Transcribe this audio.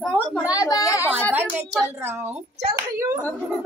Bye bye bye, मैं चल रहा हूँ, चल रही हूँ।